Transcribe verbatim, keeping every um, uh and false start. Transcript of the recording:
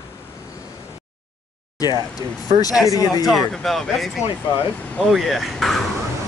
Yeah, dude. First kitty of the That's what I'm year. talking about, baby. That's twenty-five. Oh yeah.